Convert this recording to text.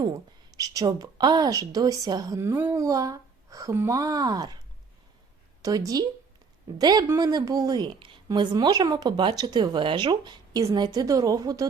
Щоб аж досягнула хмар. Тоді, де б ми не були, ми зможемо побачити вежу і знайти дорогу додому.